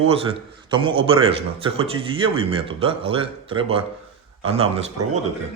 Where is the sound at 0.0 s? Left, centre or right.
Centre.